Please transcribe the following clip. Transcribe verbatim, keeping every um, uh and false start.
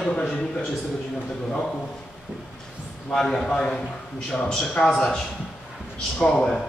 Października tysiąc dziewięćset trzydziestego dziewiątego roku Maria Pająk musiała przekazać szkołę.